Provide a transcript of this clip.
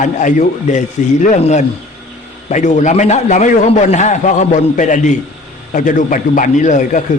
อายุเดชศรีเรื่องเงิน ไปดูเราไม่ดูข้างบนนะฮะเพราะข้างบนเป็นอดีต เราจะดูปัจจุบันนี้เลยก็คือ